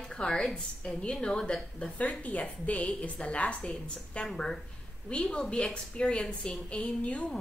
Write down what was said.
Cards, and you know that the 30th day is the last day in September, we will be experiencing a new